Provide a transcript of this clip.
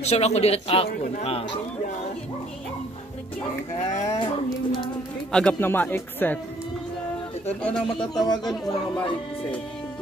Sure ako diri akon. Agap na ma-exit. Ito una matatawagan, una nga ma-exit.